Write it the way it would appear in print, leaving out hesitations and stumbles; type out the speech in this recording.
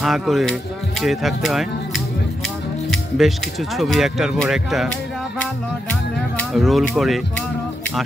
হাঁ করে চেয়ে থাকতে হয়। বেশ কিছু ছবি একটার পর একটা রোল করে।